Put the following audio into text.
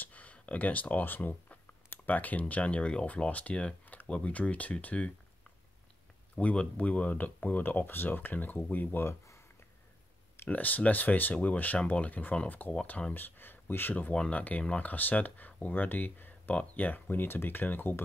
Against Arsenal back in January of last year, where we drew 2-2. We were the opposite of clinical. We were, let's face it, we were shambolic in front of goal at times. We should have won that game, like I said already. But yeah, we need to be clinical.